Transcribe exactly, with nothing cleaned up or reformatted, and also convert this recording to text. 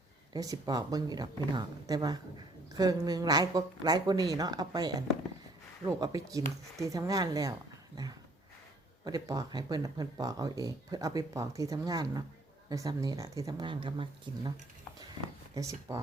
เดี๋ยวสิปอกเบิ่งอยู่ดอกพี่น้องแต่ว่าเครื่องหนึ่งหลายกว่าหลายกว่านี้เนาะเอาไปอัน ลูกเอาไปกินที่ทำงานแล้วนะ บ่ได้ปอกให้เพิ่นเพิ่นปอกเอาเอง เพิ่นเอาไปปอกที่ทำงานเนาะไปซ้ำนี่แหละที่ทำงานก็มากินเนาะ เดี๋ยวสิปอก